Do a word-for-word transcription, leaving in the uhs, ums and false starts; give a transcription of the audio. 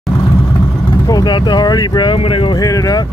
Pulled out the Harley, bro. I'm gonna go hit it up.